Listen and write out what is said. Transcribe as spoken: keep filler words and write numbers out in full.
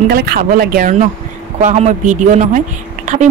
সোনকালে খাব লাগে আৰু ন, খোৱা সময়ত ভিডিঅ' নহয়, তথাপি।